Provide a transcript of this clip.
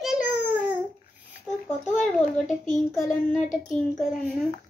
তো কতবার বলবো এটা পিঙ্ক কালার না, এটা পিঙ্ক কালার না।